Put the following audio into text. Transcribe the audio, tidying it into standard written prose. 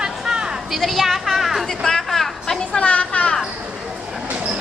ค่ะ ศรีจริยาค่ะ คุณจิตตาค่ะ ปณิสราค่ะ